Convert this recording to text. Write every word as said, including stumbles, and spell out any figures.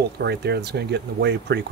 Right there that's gonna get in the way pretty quick.